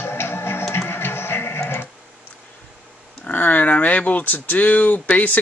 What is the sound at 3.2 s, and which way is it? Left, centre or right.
Speech, left.